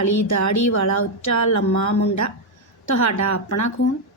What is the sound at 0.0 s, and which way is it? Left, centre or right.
Speech, left.